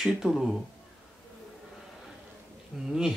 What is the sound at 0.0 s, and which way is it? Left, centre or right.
Speech, centre.